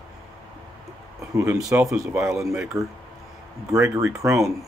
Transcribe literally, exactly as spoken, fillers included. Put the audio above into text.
who himself is a violin maker, Gregory Crone.